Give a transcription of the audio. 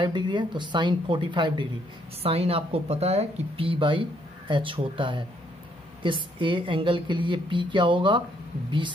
Degree है तो sign 45 degree, sign आपको पता है कि P by H होता है। इस ए एंगल के लिए P क्या होगा, B।